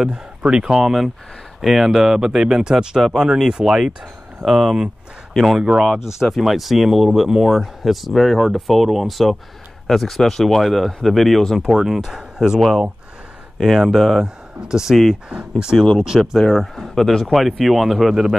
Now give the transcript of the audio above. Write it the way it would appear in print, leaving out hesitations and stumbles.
Pretty common, and but they've been touched up underneath light. You know, in a garage and stuff, you might see them a little bit more. It's very hard to photo them, so that's especially why the video is important as well. And to see, you can see a little chip there, but there's quite a few on the hood that have been